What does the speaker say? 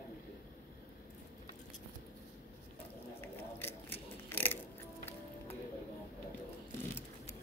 Una palabra que consuela y de perdón para todos.